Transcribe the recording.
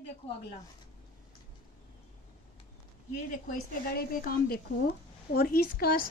देखो अगला, ये देखो इसके गले पे काम देखो, और इसका।